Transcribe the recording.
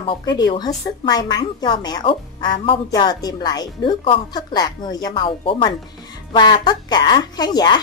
Một cái điều hết sức may mắn cho mẹ Út mong chờ tìm lại đứa con thất lạc người da màu của mình. Và tất cả khán giả.